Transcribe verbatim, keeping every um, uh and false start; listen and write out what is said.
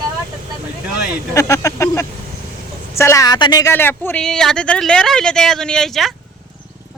चला, आता निघाल्या पुरी. आता तरी लय राहिले ते अजून यायच्या.